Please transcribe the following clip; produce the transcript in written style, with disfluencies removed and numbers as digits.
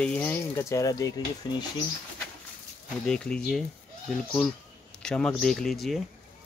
रही हैं, इनका चेहरा देख लीजिए, फिनिशिंग ये देख लीजिए, बिल्कुल चमक देख लीजिए।